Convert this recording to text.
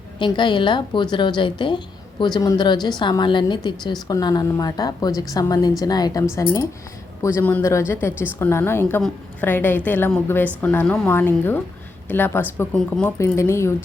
ఇంకా ఇలా పూజ రోజు అయితే పూజ ముందు రోజే సామాన్లన్నీ తెచ్చేసుకున్నాను అనమాట. పూజకి సంబంధించిన ఐటమ్స్ అన్నీ పూజ ముందు రోజే తెచ్చేసుకున్నాను. ఇంకా ఫ్రైడే అయితే ఇలా ముగ్గు వేసుకున్నాను. మార్నింగు ఇలా పసుపు కుంకుమ పిండిని యూజ్.